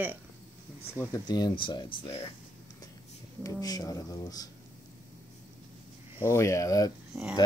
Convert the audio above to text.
Let's look at the insides there. Good shot of those. Oh yeah, that